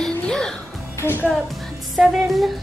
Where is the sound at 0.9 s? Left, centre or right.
Left.